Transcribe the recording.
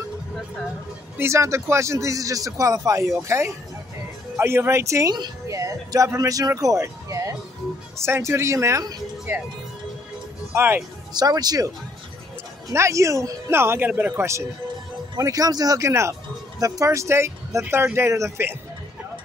What's up? These aren't the questions. These are just to qualify you, okay? Okay. Are you over 18? Yes. Do I have permission to record? Yes. Same to you, ma'am. Yes. All right, start with you. Not you. No, I got a better question. When it comes to hooking up, the first date, the third date, or the fifth?